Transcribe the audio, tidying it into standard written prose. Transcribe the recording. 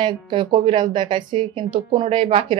কবিরাজ দেখাইছি, কিন্তু কোনোটাই বাকি।